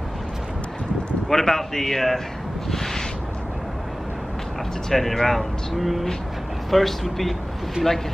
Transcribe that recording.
What about the after turning around? First would be like.